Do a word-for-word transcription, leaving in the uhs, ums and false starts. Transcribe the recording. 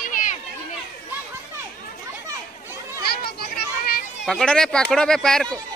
पकड़ो रे, पकड़ो बे पैर को।